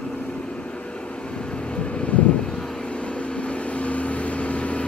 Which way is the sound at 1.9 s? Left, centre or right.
Left.